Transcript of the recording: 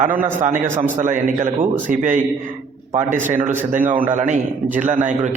రానున్న స్థానిక సంస్థల ఎన్నికలకు సిపిఐ పార్టీ శ్రేణులు సిద్ధంగా ఉండాలని జిల్లా నాయకులు.